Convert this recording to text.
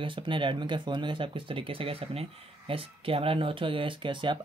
अपने Redmi के phone में कैसे आप किस तरीके से कैसे अपने इस कैमरा नॉच को कैसे आप।